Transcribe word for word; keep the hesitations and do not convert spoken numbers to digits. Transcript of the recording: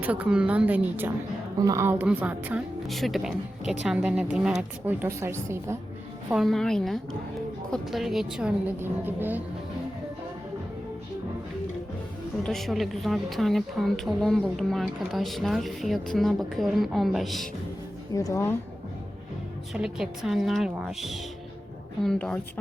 Takımından deneyeceğim. Onu aldım zaten. Şuydu benim geçen denediğim, evet buydu, sarısıydı. Forma aynı. Kotları geçiyorum dediğim gibi. Burada şöyle güzel bir tane pantolon buldum arkadaşlar. Fiyatına bakıyorum, on beş euro. Şöyle ketenler var. on dört.